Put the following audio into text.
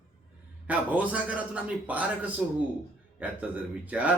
ह्या भवसागरातून आम्ही पार कसं होऊ याचा जर विचार.